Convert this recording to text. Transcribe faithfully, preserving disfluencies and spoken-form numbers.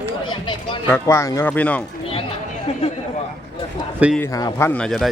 ก็กว้างอยู่ครับพี่น้อง สี่ห้าพันน่าจะได้